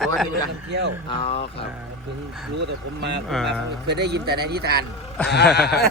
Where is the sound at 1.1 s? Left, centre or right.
Left.